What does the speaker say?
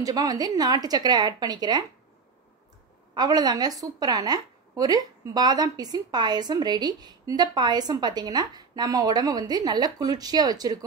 கொஞ்சமாக வந்து நாட்டு சர்க்கரை ஆட் பண்ணிக்கிறேன். அவ்வளோதாங்க, சூப்பரான ஒரு பாதாம் பிசின் பாயசம் ரெடி. இந்த பாயசம் பார்த்திங்கன்னா நம்ம உடம்ப வந்து நல்லா குளிர்ச்சியாக வச்சுருக்கும்.